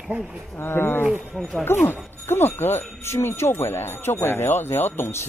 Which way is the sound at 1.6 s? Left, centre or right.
Left.